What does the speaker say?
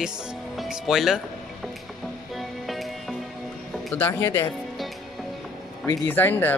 This spoiler. So down here they have redesigned the